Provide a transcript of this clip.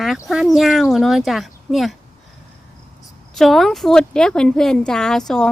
ความยาวเนาะจ้ะเนี่ย2 ฟุตเด้อเพื่อนๆจ้า